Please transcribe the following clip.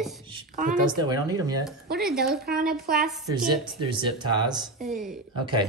Put those down. We don't need them yet. What are those kind of plastic? They're zip ties. Okay.